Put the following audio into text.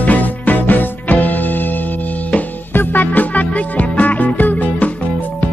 Tupa-tupa siapa itu?